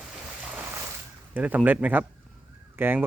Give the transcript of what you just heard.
จะได้สำเร็จไหมครับ แกง